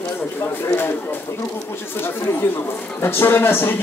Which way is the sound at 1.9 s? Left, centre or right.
Left.